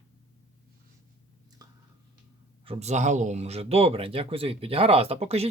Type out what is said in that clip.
Щоб загалом уже. Добре, дякую за відповідь. Гаразд, а покажіть.